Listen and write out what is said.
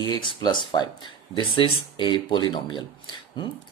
Ax plus 5. This is a polynomial.